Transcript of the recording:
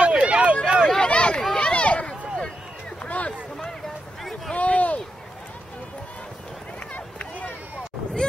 Go, go! Get it! Get it! Come on! Come on, guys. Nicole!